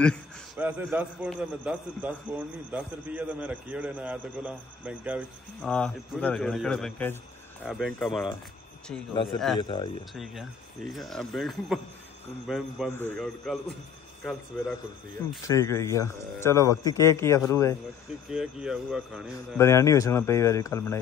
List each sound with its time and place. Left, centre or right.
0.0 s a man's voice: centre
9.1 s speech: centre
10.1 s a man's voice: centre
15.4 s speech: centre
18.3 s a man's voice: centre
19.3 s speech: centre